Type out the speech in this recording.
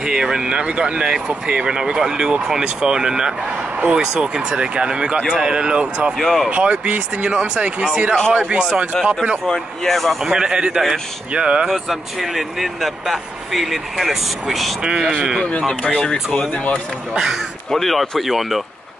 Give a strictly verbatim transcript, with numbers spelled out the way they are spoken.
Here and that, we got Nath up here and that, we got Lou up on his phone and that. Always talking to the gal, and we got Yo. Taylor Loked off. Yo. Hype Beast, and you know what I'm saying? Can you see that Hype Beast sign just popping up? Front, yeah, I I'm gonna edit that in. Yeah. Cause I'm chilling in the back, feeling hella squished. Mm. You actually put me under pressure recording whilst I'm driving. What did I put you under?